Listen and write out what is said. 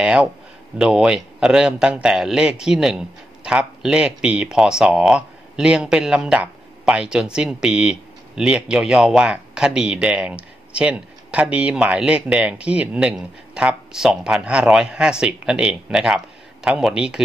ว โดยเริ่มตั้งแต่เลขที่1ทับเลขปีพ.ศ.เรียงเป็นลำดับไปจนสิ้นปี เรียกย่อๆว่าคดีแดง เช่นคดีหมายเลขแดงที่ 1/2550 นั่นเองนะครับ ทั้งหมดนี้คือ